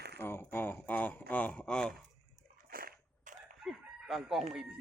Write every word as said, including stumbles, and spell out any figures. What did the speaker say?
เอาเอาเอาเอาเอา ตั้งกล้องไม่ดี